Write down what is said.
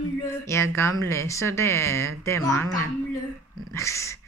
Ja, gamle. Så det er mange. Gamle.